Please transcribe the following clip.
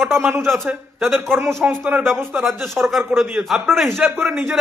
কটা মানুষ আছে যাদের কর্মসংস্থানের ব্যবস্থা রাজ্যের সরকার করে দিয়েছে? আপনারা হিসাব করে নিজেরা।